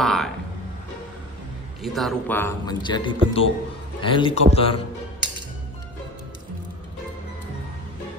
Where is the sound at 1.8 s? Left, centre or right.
Centre.